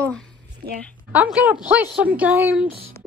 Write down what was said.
Oh, yeah. I'm gonna play some games.